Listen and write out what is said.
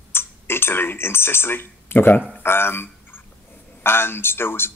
Italy, in Sicily. Okay. And there was a